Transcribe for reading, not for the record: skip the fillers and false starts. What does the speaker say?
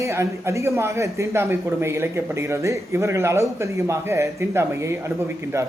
அதிகமாக தீண்டாமை கொடுமை இழைக்கப்படுகிறது. இவர்கள் அளவுக்கு அதிகமாக தீண்டாமையை அனுபவிக்கின்றார்கள்.